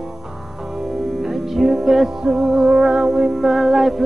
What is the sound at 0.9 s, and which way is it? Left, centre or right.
Music, centre.